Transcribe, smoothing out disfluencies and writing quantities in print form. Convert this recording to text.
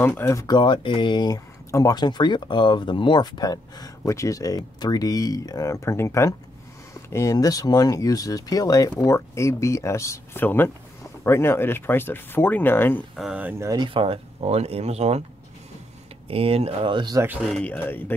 I've got a unboxing for you of the MorphPen, which is a 3D printing pen. And this one uses PLA or ABS filament. Right now it is priced at $49.95 on Amazon. And this is actually